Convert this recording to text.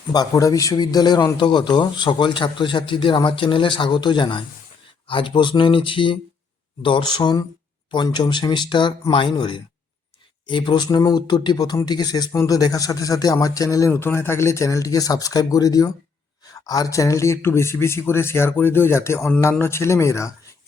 বাঁকুড়া বিশ্ববিদ্যালয়ের অন্তর্গত সকল ছাত্রছাত্রীদের আমার চ্যানেলে স্বাগত জানাই। আজ প্রশ্ন এনেছি দর্শন পঞ্চম সেমিস্টার মাইনরের। এই প্রশ্ন এবং উত্তরটি প্রথম থেকে শেষ পর্যন্ত দেখার সাথে সাথে আমার চ্যানেলে নতুন হয়ে থাকলে চ্যানেলটিকে সাবস্ক্রাইব করে দিও, আর চ্যানেলটি একটু বেশি বেশি করে শেয়ার করে দিও, যাতে অন্যান্য ছেলেমেয়েরা।